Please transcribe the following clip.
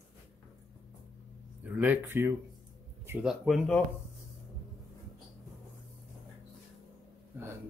Your lake view through that window. And